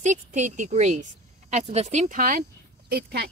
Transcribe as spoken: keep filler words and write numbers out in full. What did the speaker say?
sixty degrees. At the same time, it can